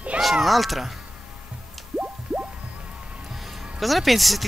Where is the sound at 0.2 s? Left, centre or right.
Centre.